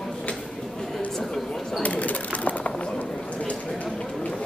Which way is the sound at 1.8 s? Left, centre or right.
Left.